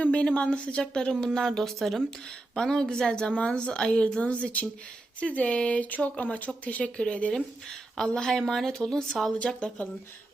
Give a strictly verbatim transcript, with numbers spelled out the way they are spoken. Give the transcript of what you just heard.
Benim anlatacaklarım bunlar dostlarım. Bana o güzel zamanınızı ayırdığınız için size çok ama çok teşekkür ederim. Allah'a emanet olun, sağlıcakla kalın.